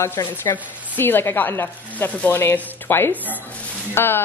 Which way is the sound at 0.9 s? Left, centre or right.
Left.